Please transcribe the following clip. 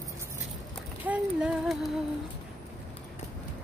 Hello.